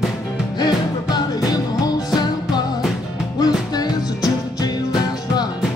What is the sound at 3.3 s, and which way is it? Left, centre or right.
Music, left.